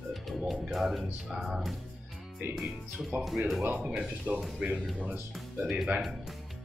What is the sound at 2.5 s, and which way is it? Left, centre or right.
Speech, centre.